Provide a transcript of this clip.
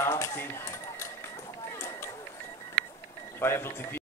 80, 42.